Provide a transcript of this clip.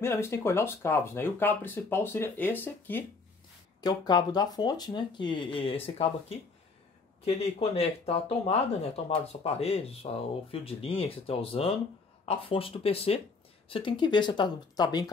Primeiramente tem que olhar os cabos, né? E o cabo principal seria esse aqui, que é o cabo da fonte, né? Que esse cabo aqui, que ele conecta a tomada, né? A tomada da sua parede, o fio de linha que você está usando, a fonte do PC. Você tem que ver se está bem.